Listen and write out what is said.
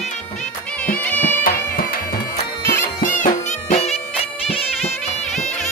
(no speech)